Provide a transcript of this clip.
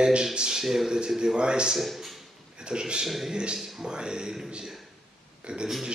Gadgets, все вот эти девайсы, это же все и есть майя, иллюзия. Когда люди